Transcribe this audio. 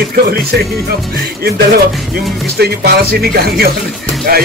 Ko ulit sa inyo yung dalawa, yung gusto niyo para sinigang yun.